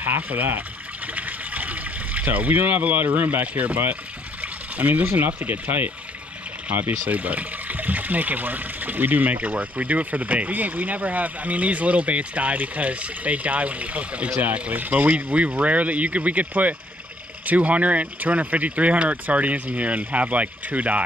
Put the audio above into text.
Half of that. So we don't have a lot of room back here, but I mean, there's enough to get tight, obviously, but make it work. We do make it work. We do it for the bait. We never have, I mean, these little baits die because they die when you hook them. Exactly. But we rarely, we could put 200, 250, 300 sardines in here and have like two die.